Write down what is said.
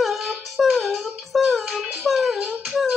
บฟาบฟาบฟาบ